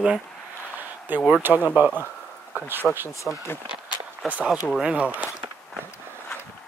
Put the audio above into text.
There. They were talking about construction something. That's the house we were in, huh?